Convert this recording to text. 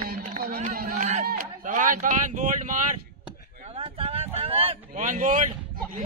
पवन द्वारा। शाबाश पवन, बोल्ड मार पवन, बोल्ड।